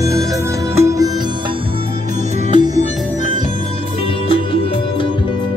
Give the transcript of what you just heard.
(no speech)